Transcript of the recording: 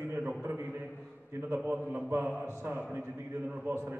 سینئر ڈاکٹر وی نیں، جنہاں دا بہت لمبا عرصہ اپنی زندگی دے اندر بہت سارے۔